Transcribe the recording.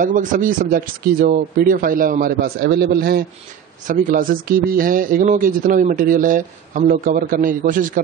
लगभग सभी सब्जेक्ट्स की जो PDF file है हमारे पास अवेलेबल हैं, सभी क्लासेस की भी हैं। इग्नू के जितना भी मटेरियल है हम लोग कवर करने की कोशिश कर।